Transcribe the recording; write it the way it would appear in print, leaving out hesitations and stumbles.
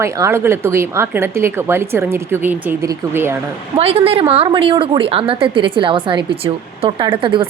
ആളുകൾ എത്തുകയും ആ കിണറ്റിലേക്ക് വലിച്ചെറിഞ്ഞിരിക്കുകയും ചെയ്തിരിക്കുകയാണ്. വൈകുന്നേരം 6 മണിയോടുകൂടി അന്നത്തെ തിരച്ചിൽ അവസാനിപ്പിച്ചു. തൊട്ടടുത്ത ദിവസം.